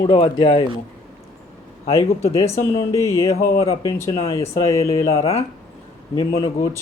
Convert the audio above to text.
3వ అధ్యాయము. ఐగుప్తు దేశం నుండి యెహోవా రప్పించిన ఇశ్రాయేలీయులారా, మిమ్మును గూర్చి.